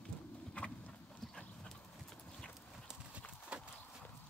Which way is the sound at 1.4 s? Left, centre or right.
Left.